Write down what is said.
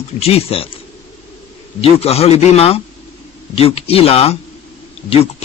Jetheth, Duke Aholibamah, Duke Elah, Duke.